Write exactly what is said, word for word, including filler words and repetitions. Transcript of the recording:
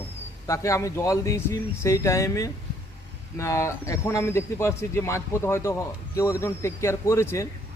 তাকে আমি জল দিয়েছি সেই টাইমে। এখন আমি দেখতে পাচ্ছি যে মাঝপথে হয়তো কেউ একজন টেক কেয়ার করেছে।